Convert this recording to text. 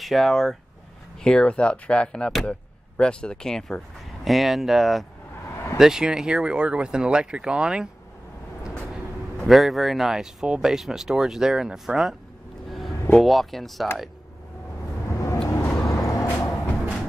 Shower here without tracking up the rest of the camper. And this unit here we ordered with an electric awning. Very, very nice. Full basement storage there in the front. We'll walk inside.